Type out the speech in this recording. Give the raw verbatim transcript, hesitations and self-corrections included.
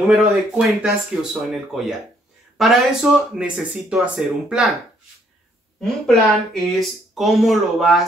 Número de cuentas que usó en el collar. Para eso necesito hacer un plan. Un plan es cómo lo vas